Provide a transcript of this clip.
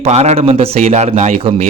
பாராளுமன்ற செயலாளர் நாயகம்.